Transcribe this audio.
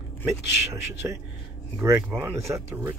Mitch, I should say. Greg Vaughn. Is that the Rick